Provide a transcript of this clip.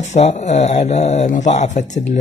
على مضاعفة.